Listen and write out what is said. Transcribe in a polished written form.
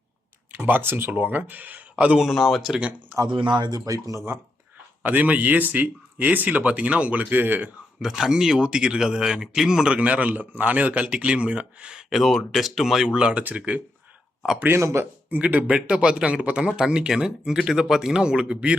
பாக்ஸுன்னு சொல்லுவாங்க. அது ஒன்று நான் வச்சுருக்கேன். அது நான் இது பை பண்ணது தான். அதே மாதிரி ஏசியில் பார்த்தீங்கன்னா உங்களுக்கு இந்த தண்ணியை ஊற்றிக்கிட்டு இருக்கு. அதை எனக்கு க்ளீன் பண்ணுறதுக்கு நேரம் இல்லை, நானே அதை கழட்டி க்ளீன் பண்ணிடுவேன். ஏதோ ஒரு டெஸ்ட்டு மாதிரி உள்ளே அடைச்சிருக்கு. அப்படியே நம்ம இங்கிட்டு பெட்டை பார்த்துட்டு அங்கிட்டு பார்த்தோம்னா தண்ணி கேனு. இங்கிட்டு இதை பார்த்தீங்கன்னா உங்களுக்கு பீர்.